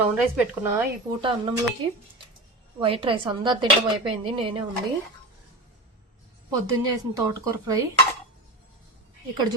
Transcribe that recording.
Brown rice పెట్టుకున్నా. ఈ పూట అన్నంలోకి వైట్ రైస్. అందరు తినడం అయిపోయింది, నేనే ఉంది. పొద్దున్న చేసిన తోటకూర ఫ్రై ఇక్కడ.